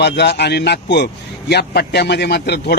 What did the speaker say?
आणि नागपूर या पट्ट्यामध्ये मात्र थोडं.